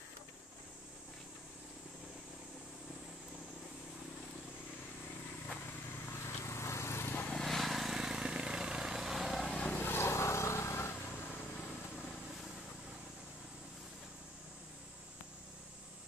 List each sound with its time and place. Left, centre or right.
6.2 s lawn mower: left
7.4 s vehicle: centre
9.5 s vehicle: centre
9.8 s vehicle: left